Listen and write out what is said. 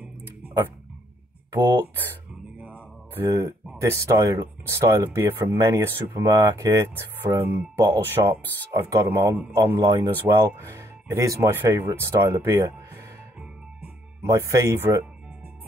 I've bought this style of beer from many a supermarket, from bottle shops. I've got them online as well. It is my favourite style of beer. My favourite